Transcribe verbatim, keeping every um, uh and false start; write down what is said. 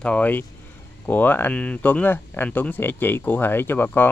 Thoại của anh Tuấn á, anh Tuấn sẽ chỉ cụ thể cho bà con.